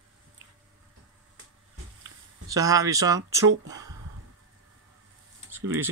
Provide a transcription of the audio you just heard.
Så har vi så to, skal vi lige se.